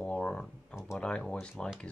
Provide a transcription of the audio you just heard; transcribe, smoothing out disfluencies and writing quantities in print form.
Or what I always like is